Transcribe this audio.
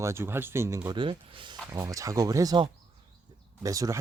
가지고 할 수 있는 거를 작업을 해서 매수를.